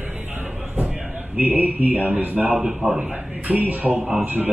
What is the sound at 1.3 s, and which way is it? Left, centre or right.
Speech, right.